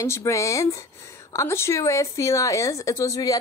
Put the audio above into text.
French brand. I'm not sure where Fila is. It was really at